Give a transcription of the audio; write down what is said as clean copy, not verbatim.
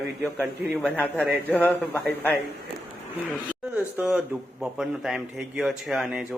Video continue બનાવતા રહેજો. Bye bye. દોસ્તો, બપોરનો ટાઈમ થઈ ગયો છે અને જો.